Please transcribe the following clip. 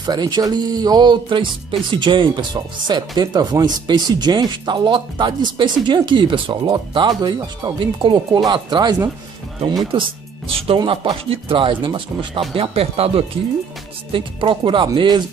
Diferente ali, outra Space Jam, pessoal. 70 Van Space Jam, está lotado de Space Jam aqui, pessoal. Lotado aí, acho que alguém colocou lá atrás, né? Então muitas estão na parte de trás, né? Mas como está bem apertado aqui, você tem que procurar mesmo.